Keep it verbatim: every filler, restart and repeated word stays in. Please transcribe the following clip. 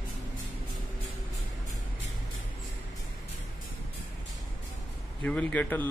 You will get a